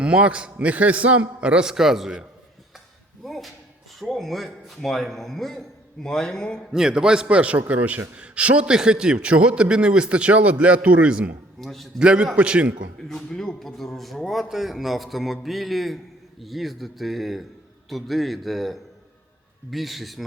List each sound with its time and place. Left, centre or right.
0.0 s a man's voice: centre
3.2 s a sound: centre
4.0 s a man's voice: centre
6.7 s a man's voice: centre
11.6 s a man's voice: centre
11.9 s a man's voice: centre
13.0 s a man's voice: centre